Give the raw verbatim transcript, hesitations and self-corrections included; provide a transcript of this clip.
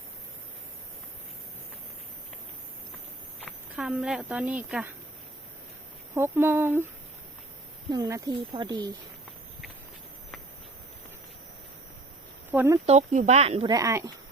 ค่ำแล้วตอนนี้กะ หกโมง หนึ่งนาทีพอดี ฝนมันตกอยู่บ้านผู้ใดอาย